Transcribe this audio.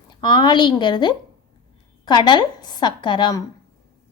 ஆழிங்கிறது கடல் சக்கரம்.